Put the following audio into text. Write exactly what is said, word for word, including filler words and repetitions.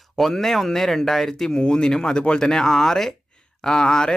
ഒന്ന് ഒന്ന് രണ്ടായിരത്തി മൂന്നിനും അതുപോലെ തന്നെ ആറ് ആറ്.